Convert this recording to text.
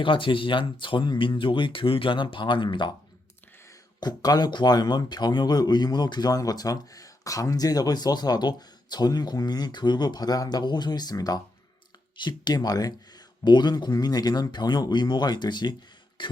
가 제시한 전 민족의 교육이라는 방안입니다. 국가를 구하려면 병역을 의무로 규정하는 것처럼 강제력을 써서라도 전 국민이 교육을 받아야 한다고 호소했습니다. 쉽게 말해 모든 국민에게는 병역 의무가 있듯이.